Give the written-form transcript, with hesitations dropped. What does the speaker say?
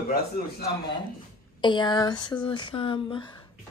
Yeah, sizohlamba.